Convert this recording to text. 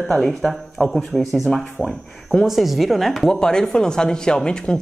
Detalhista ao construir esse smartphone. Como vocês viram, né? O aparelho foi lançado inicialmente com